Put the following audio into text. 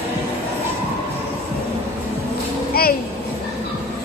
Hey.